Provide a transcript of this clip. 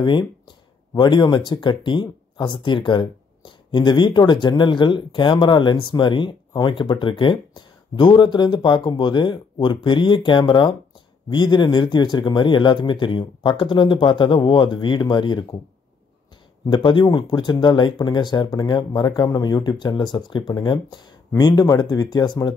வடிவமைச்சு கட்டி அசத்தியிருக்காரு. இந்த வீட்டோட ஜன்னல்கள் கேமரா லென்ஸ் மாதிரி அமைக்கப்பட்டிருக்கு. தூரத்துலேருந்து பார்க்கும்போது ஒரு பெரிய கேமரா வீதியில் நிறுத்தி வச்சிருக்க மாதிரி எல்லாத்துக்குமே தெரியும். பக்கத்துலேருந்து பார்த்தா தான் ஓ அது வீடு மாதிரி இருக்கும். இந்த பதிவு உங்களுக்கு பிடிச்சிருந்தா லைக் பண்ணுங்கள், ஷேர் பண்ணுங்கள். மறக்காமல் நம்ம யூடியூப் சேனலை சப்ஸ்கிரைப் பண்ணுங்கள். மீண்டும் அடுத்து வித்தியாசமான